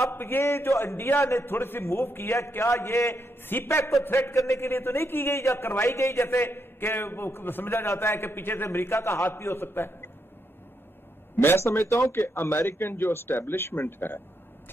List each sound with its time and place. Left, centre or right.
0.1 s a man's voice: left
3.7 s a man's voice: left
4.0 s a man's voice: left
4.4 s a man's voice: left
11.3 s a man's voice: left